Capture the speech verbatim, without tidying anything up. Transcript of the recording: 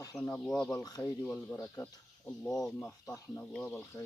لنا أبواب الخير والبركات. اللهم افتح لنا أبواب الخير.